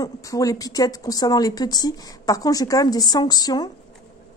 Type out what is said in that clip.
Pour les piquettes concernant les petits. Par contre, j'ai quand même des sanctions.